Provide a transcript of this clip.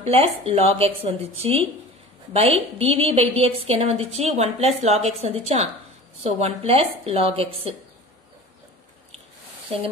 Plus log x வந்துச்சு. By dv by dx என்ன வந்துச்சு? 1 plus log x வந்துச்சா? So 1 plus log x. எங்க?